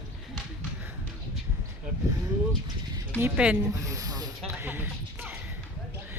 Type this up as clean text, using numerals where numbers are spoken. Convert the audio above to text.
นี่เป็น